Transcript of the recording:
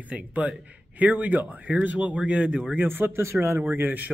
But here we go. Here's what we're going to do. We're going to flip this around and we're going to show